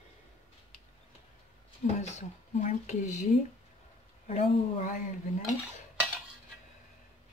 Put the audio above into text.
نهزو. المهم كيجي روعه يا البنات.